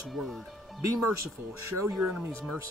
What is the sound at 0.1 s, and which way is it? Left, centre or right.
Speech, centre.